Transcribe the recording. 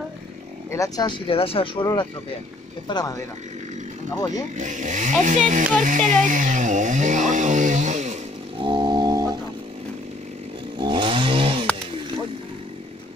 El hacha, si le das al suelo, la estropea. Es para madera. Venga, voy, ¿eh? Ese corte lo he hecho. Venga, otro. Otro. Voy.